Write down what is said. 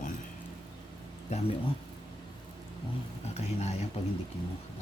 Dami oh. Oh, nakakahinayang pag hindi kinuha.